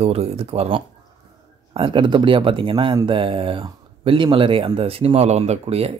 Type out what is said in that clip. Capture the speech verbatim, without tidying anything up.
ஒரு இதுக்கு வர்றோம். அதற்கு அடுத்தபடியாக பார்த்திங்கன்னா இந்த வெள்ளி மலரே அந்த சினிமாவில் வந்தக்கூடிய.